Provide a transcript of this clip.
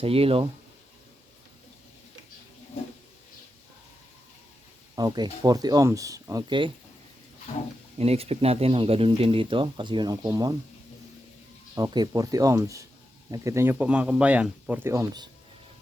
Sa yellow. Okay, 40 ohms. Okay. Ini-expect natin ang ganun din dito kasi yun ang common. Okay, 40 ohms. Nakita nyo po mga kabayan, 40 ohms.